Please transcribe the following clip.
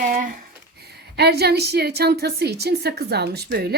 Ercan iş yeri çantası için sakız almış böyle.